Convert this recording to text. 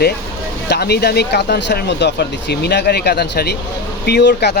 দামি দামি কাতান শাড়ির মধ্যে অফার দিচ্ছি, মিনাকারি কাতান শাড়ি, পিওর কাতান।